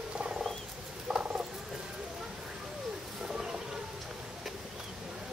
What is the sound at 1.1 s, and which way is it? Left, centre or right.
Frog, right.